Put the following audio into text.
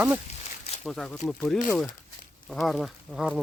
Отак от ми порізали. Гарно, гарно.